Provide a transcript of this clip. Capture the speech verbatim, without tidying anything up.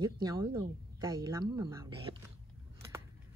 Nhức nhối luôn, cây lắm mà màu đẹp.